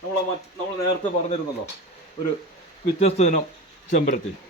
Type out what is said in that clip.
നമ്മൾ നേരത്തെ പറഞ്ഞിരുന്നല്ലോ ഒരു വ്യത്യസ്ത ഇനം ചെമ്പരത്തി.